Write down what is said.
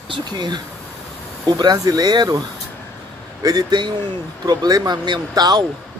Acho que o brasileiro, ele tem um problema mental.